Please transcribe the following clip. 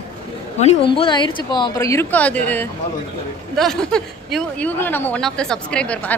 மணி 9 ஆயிருச்சுப்பா, அப்புறம் இருக்காது. இவங்களும் நம்ம one of the subscriber.